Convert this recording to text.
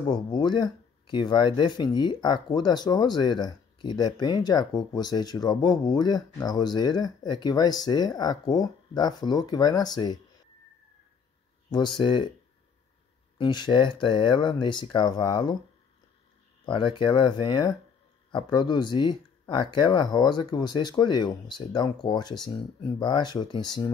Borbulha que vai definir a cor da sua roseira, que depende da cor que você tirou a borbulha na roseira, é que vai ser a cor da flor que vai nascer. Você enxerta ela nesse cavalo para que ela venha a produzir aquela rosa que você escolheu. Você dá um corte assim embaixo, outro em cima.